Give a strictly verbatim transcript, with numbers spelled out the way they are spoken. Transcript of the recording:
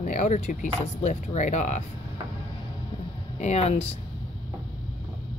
The outer two pieces lift right off. And